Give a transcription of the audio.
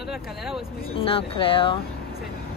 De la cadera o es muy No creo. Sí.